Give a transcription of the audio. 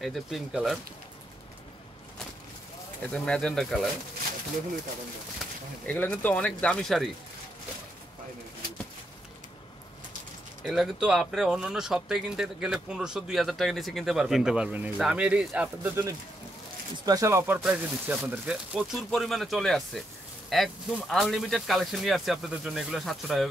এই যে pink colour, এই যে ম্যাজেন্ডা কালার। এগুলো কিন্তু অনেক দামি শাড়ি। এগুলো কিন্তু আপনি অন্য অন্য সপ্তাহে কিনতে গেলে 1500-2000 টাকা নিচে কিনতে পারবেন। কিনতে পারবেন। তা আমি এটি আপনাদের জন্য স্পেশাল অফার প্রাইসে দিচ্ছি আপনাদেরকে। প্রচুর পরিমাণে চলে আসছে, একদম আনলিমিটেড কালেকশন নিয়ে আসছে আপনাদের জন্য। এগুলো 700 টাকা।